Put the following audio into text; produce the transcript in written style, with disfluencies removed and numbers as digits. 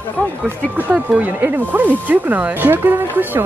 韓国スティックタイプ多いよね。え、でもこれめっちゃ良くない？日焼け止めクッション。